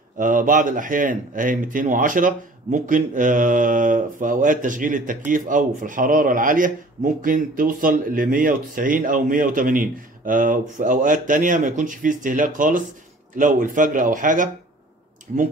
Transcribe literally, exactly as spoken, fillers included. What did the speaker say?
آه بعض الأحيان اهي مئتين وعشرة، ممكن آه في أوقات تشغيل التكييف أو في الحرارة العالية ممكن توصل ل مية وتسعين أو مية وتمانين. آه في أوقات تانية ما يكونش فيه استهلاك خالص، لو الفجر أو حاجة ممكن.